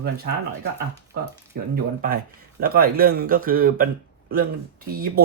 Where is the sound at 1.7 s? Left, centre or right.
Right.